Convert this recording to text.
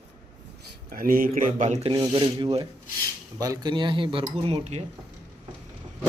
आणि इकडे बाल्कनी वगैरे व्ह्यू आहे. बाल्कनी आहे, भरपूर मोठी आहे.